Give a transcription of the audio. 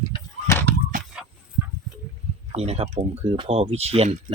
นี่นะครับผมคือพ่อวิเชียร